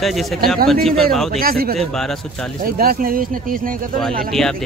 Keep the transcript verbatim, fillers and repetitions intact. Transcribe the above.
जैसे कि आप पर्ची पर भाव देख सकते हैं, बारह सौ चालीस। दस ने बीस ने तीस नहीं। क्वालिटी आप।